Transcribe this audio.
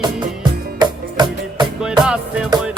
প্রীতি কইরাছে।